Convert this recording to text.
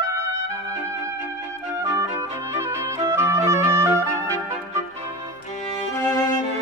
(no speech)